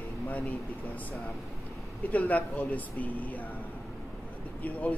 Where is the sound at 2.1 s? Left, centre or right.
Left.